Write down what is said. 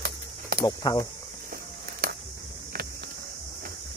Một thân.